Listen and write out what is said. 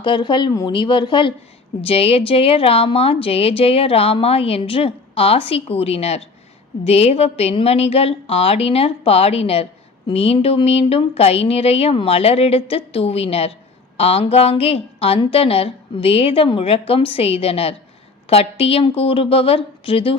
நாகர்கள் முனிவர்கள் ஜெய ஜெய ராமா ஜெய ஜெய ராமா என்று ஆசி கூறினர். தேவ பெண்மணிகள் ஆடினர் பாடினர். மீண்டும் மீண்டும் கை நிறைய மலரெடுத்துத் தூவினர். ஆங்காங்கே அந்தணர் வேத முழக்கம் செய்தனர். கட்டியம் கூறுபவர்.